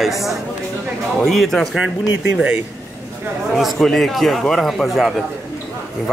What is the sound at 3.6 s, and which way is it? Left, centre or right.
Speech, centre.